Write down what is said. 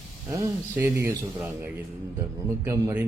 செய்தியை சொல்கிறாங்க. இந்த நுணுக்கம்.